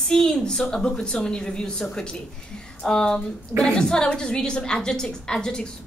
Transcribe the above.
Seen a book with so many reviews so quickly. But I just thought I would just read you some adjectives.